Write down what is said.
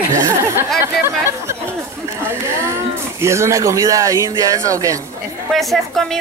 ¿A qué más? ¿Y es una comida india eso o qué? Pues es comida.